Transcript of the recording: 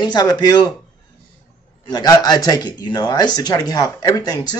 Any type of pill, like I take it, you know. I used to try to get high off everything too.